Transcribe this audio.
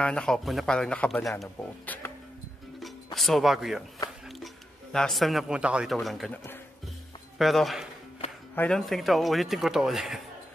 Nakaupo na parang naka-banana boat. So, bago yun. Last time na pumunta ako dito, walang ganun. Pero, I don't think to uulitin ko to ulit.